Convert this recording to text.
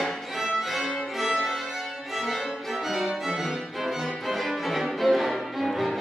(no speech)